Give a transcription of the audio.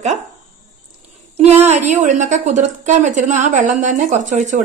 ഇനി ആ അരിയും ഉഴുന്നൊക്കെ കുതിർക്കാൻ വെച്ചിരുന്ന ആ വെള്ളം തന്നെ കുറച്ചൊഴിച്ച്.